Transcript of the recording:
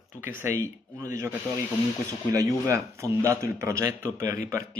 Tu che sei uno dei giocatori comunque su cui la Juve ha fondato il progetto per ripartire.